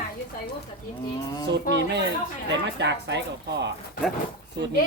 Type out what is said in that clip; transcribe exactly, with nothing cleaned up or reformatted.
อยู่ใส่ว่าสถิติ สูตรนี้ไม่ได้มาจากไสกับพ่อ สูตรนี้